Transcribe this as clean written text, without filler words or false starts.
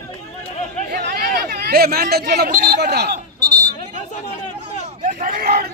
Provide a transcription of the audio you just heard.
டேய் man touch பண்ண புடிச்சு பாட்டா.